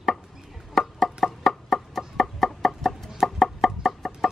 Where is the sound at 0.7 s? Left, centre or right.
Centre.